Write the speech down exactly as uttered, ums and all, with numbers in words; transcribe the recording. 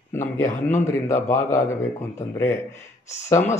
ನಮಗೆ ಹನ್ನೊಂದರಿಂದ ಭಾಗ ಆಗಬೇಕು ಅಂತಂದರೆ ಸಮ.